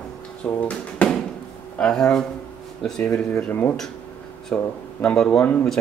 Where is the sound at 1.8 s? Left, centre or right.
Centre.